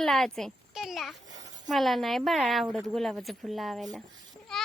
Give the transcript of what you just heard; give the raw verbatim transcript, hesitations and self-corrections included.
लावायचंय? मला नाही बाळा आवडत गुलाबाचं फुल लावायला.